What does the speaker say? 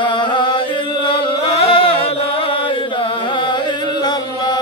إلا الله، لا إله إلا الله.